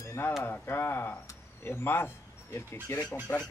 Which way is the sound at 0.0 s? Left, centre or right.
Left.